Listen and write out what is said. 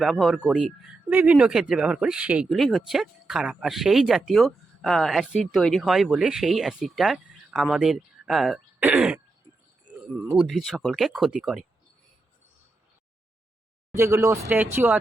ব্যবহার করি, বিভিন্ন ক্ষেত্রে ব্যবহার করি, সেইগুলি হচ্ছে খারাপ। আর সেই জাতীয় অ্যাসিড তৈরি হয় বলে সেই অ্যাসিডটা আমাদের উদ্ভিদ সকলকে ক্ষতি করে। যেগুলো স্ট্যাচু।